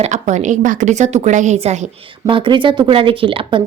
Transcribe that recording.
आपण एक भाकरीचा तुकडा घ्यायचा आहे. भाकरीचा तुकडा देखील आपण